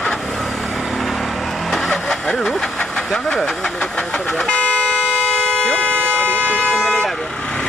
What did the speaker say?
अरे रुक, क्या कर रहा है? क्यों?